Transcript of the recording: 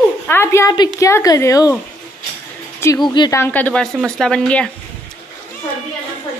आप यहाँ पे क्या कर रहे हो? चीकू की टांग का दोबारा से मसला बन गया।